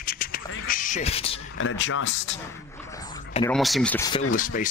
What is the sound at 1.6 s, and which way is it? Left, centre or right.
Speech, left.